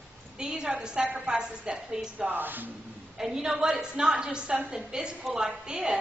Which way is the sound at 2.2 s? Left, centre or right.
Right.